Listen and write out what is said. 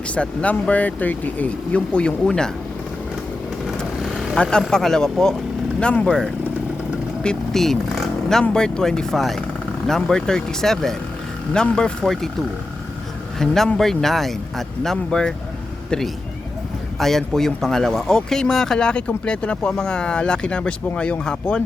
At number 38. Yun po yung una. At ang pangalawa po, number 15, number 25, number 37, number 42, number 9, at number 3. Ayan po yung pangalawa. Okay mga kalaki, kompleto na po ang mga lucky numbers po ngayong hapon.